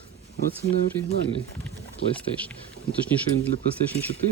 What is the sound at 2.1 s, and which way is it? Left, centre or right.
Speech, centre.